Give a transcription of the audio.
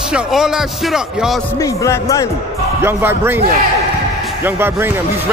Shut all that shit up, y'all. It's me, Black Riley. Young Vibranium. Young Vibranium, he's